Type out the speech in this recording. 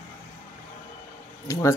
Una